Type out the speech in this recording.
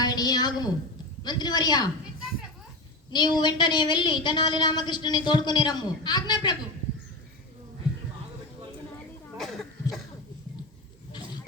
ఆగుము. మంత్రివర్య, నీవు వెంటనే వెళ్ళి తెనాలి రామకృష్ణుని తోడుకొని రమ్ము. ఆజ్ఞ ప్రభు.